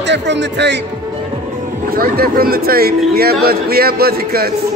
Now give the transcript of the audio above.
That from the tape. Strike that from the tape. We have budget cuts.